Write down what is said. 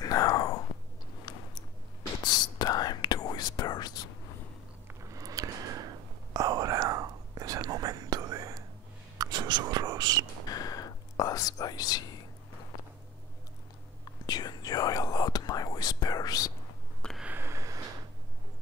Now it's time to whispers. Ahora es el momento de susurros. As I see, you enjoy a lot my whispers.